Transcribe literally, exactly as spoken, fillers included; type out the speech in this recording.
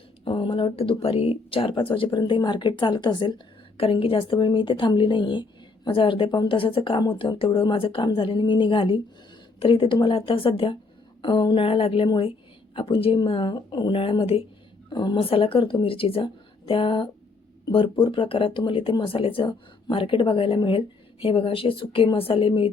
मला वाटतं दुपारी चार पाच वाजेपर्यंत हे मार्केट चालत असेल, कारण की जास्त वेळ मी इथे थांबली नाही आहे. माझं अर्ध्या पाऊण तासाचं काम होतं, तेवढं माझं काम झालं आणि मी निघाली. तर इथे तुम्हाला आता सध्या उन्हाळा लागल्यामुळे आपण जे म उन्हाळ्यामध्ये मसाला करतो मिरचीचा, त्या भरपूर प्रकारात तुम्हाला इथे मसाल्याचं मार्केट बघायला मिळेल. हे बघा, असे सुके मसाले मिळतील.